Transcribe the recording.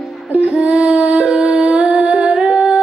အခါ။